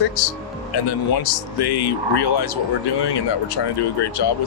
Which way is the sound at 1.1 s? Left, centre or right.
Left.